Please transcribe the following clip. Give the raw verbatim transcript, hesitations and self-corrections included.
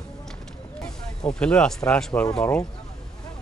Опелои Астра ҳашт, бародаро.